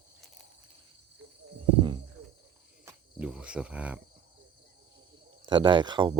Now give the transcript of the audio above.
ดูสภาพ ถ้าได้เข้า